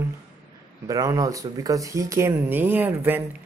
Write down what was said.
Brown also, because he came near when